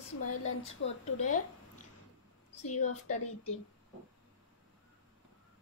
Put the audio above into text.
This is my lunch for today. See you after eating.